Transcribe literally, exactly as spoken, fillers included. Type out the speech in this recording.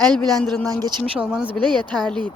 El blenderından geçirmiş olmanız bile yeterliydi.